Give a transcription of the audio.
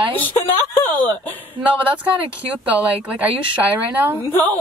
Chanel! No, but that's kind of cute though. Like, are you shy right now? No,